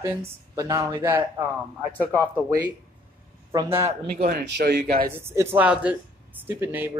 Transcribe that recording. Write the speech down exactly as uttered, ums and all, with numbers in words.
But not only that, um, I took off the weight from that. Let me go ahead and show you guys. It's, it's loud. The stupid neighbor.